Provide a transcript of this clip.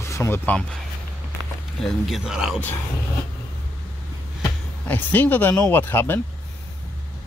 From the pump. Let me get that out. I think that I know what happened.